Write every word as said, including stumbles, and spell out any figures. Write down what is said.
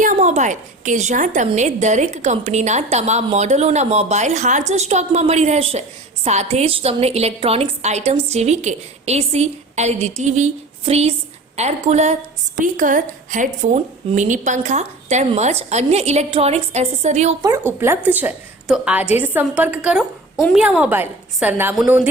Mobile કે જ્યાં તમને દરેક કંપનીના તમામ મોડલોના મોબાઈલ હાજર સ્ટોકમાં મળી રહેશે. સાથે જ તમને ઇલેક્ટ્રોનિક્સ આઇટમ્સ જેવી કે A C, L E D T V, fridge, air cooler, speaker, headphone, mini પંખા તેમજ અન્ય ઇલેક્ટ્રોનિક્સ એસેસરીઓ પણ ઉપલબ્ધ છે. તો આજે જ સંપર્ક કરો ઉમિયા મોબાઈલ. સરનામું નોંધી.